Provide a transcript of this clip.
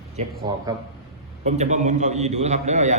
เก็บขอบครับ ผมจะบ่หมุนเก้าอี้ดูนะครับเด้อ